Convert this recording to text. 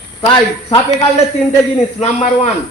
তাই সাপে কাটলে তিনটে জিনিস। নাম্বার 1।